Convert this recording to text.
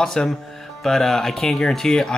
Awesome, but I can't guarantee it.